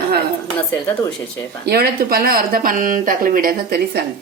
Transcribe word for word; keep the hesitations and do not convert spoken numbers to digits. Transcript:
नसेल तर तुळशीचे पान. एवढ्या तुपाला अर्धा पान टाकलं विड्याचं तरी चालतं.